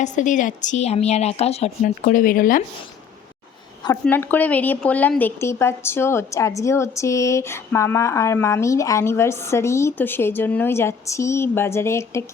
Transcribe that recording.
রাস্তা দিয়ে যাচ্ছি আমি আর আকাশ, হটনট করে বেরোলাম, হটনট করে বেরিয়ে পড়লাম। দেখতেই পাচ্ছ আজকে হচ্ছে মামা আর মামির অ্যানিভার্সারি, তো সেই জন্যই যাচ্ছি বাজারে একটা।